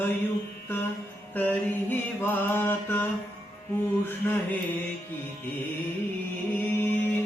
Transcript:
युक्त तरीही वात उष्ण हे किती.